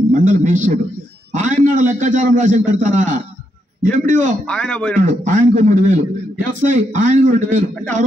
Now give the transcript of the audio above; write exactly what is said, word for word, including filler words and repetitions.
మండల మేజిస్ట్రేట్ ఆయన నాడు లెక్కాచారం రాసి పెడతారా? ఎండిఓ ఆయన పోయినాడు, ఆయనకు మూడు వేలు, ఎస్ఐ ఆయనకు రెండు వేలు, అంటే.